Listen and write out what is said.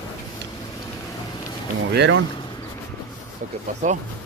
Como vieron lo que pasó.